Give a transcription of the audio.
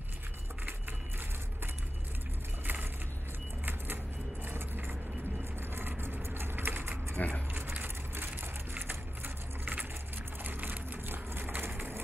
Mana.